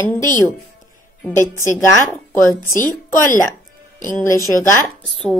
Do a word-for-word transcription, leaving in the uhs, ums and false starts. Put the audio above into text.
ദിയു. ഡച്ചുകാർ കൊച്ചി, കൊല്ലം. ഇംഗ്ലീഷുകാർ.